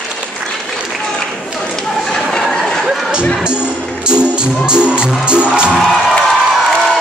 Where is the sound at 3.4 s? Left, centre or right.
Right.